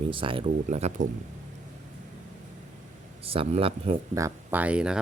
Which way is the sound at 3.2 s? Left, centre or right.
Right.